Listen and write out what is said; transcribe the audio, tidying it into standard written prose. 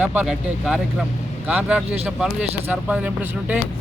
కట్టే కార్యక్రమం కాంట్రాక్ట్ చేసిన పనులు చేసిన సర్పంచ్ ఎంపీటీసీలు ఉంటే.